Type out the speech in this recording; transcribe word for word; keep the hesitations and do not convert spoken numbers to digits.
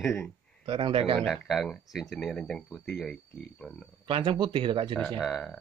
Orang dagang. Dagang sing jenenge lenceng putih ya iki ngono. Kelanceng putih itu, Kak, jenisnya. Heeh.